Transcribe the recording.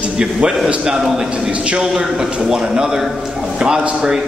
To give witness not only to these children, but to one another of God's great